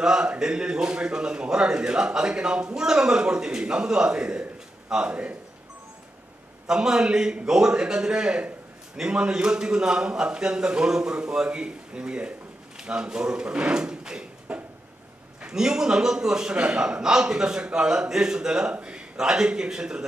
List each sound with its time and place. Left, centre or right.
0.0 s a man's voice: centre
6.7 s a man's voice: centre
14.5 s a sound: right
15.4 s a man's voice: centre